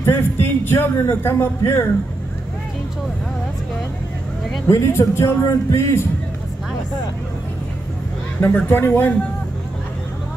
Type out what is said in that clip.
15 children to come up here. 15 children. Oh, that's good. They're getting We need some children, please. That's nice. Number 21.